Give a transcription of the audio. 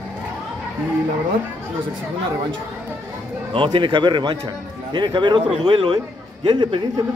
Y la verdad nos exigió una revancha. No, tiene que haber revancha. Tiene que haber otro duelo, ¿eh? Ya independientemente.